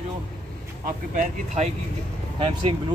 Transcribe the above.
जो आपके पैर की थाई की हैमस्ट्रिंग, ग्लूट।